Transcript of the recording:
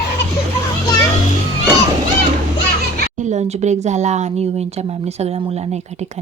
Lunch break झाला आणि युएनच्या मॅमने सगळ्या मुलांना एका ठिकाणी.